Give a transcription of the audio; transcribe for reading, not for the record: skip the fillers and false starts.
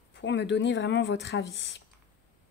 Pour me donner vraiment votre avis.